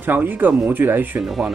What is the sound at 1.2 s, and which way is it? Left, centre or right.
Speech, centre.